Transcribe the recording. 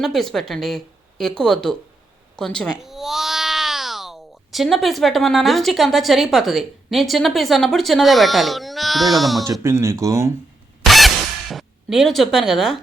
చిన్న పీస్ పెట్టండి, ఎక్కువ వద్దు, కొంచెమే. చిన్న పీస్ పెట్టమన్నా లిప్స్టిక్ అంతా చెరిగిపోతుంది. నేను చిన్న పీస్ అన్నప్పుడు చిన్నదే పెట్టాలి. ఇప్పుడే కదమ్మా చెప్పింది నీకు. నేను చెప్పాను కదా.